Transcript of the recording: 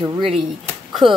To really cook.